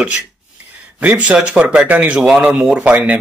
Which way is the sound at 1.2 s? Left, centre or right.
Centre.